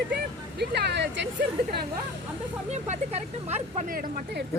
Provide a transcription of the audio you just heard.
வீட்டில் ஜென்ஸ் இருந்துக்கிறாங்க. அந்த சமயம் பார்த்து கரெக்டாக மார்க் பண்ண இடம் மட்டும் எடுத்து.